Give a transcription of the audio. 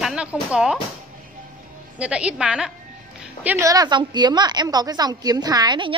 Chắn là không có, người ta ít bán á. Tiếp nữa là dòng kiếm á, em có cái dòng kiếm Thái này nhá.